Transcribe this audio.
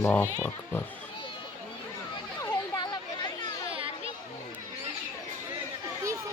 আল্লাহু আকবার।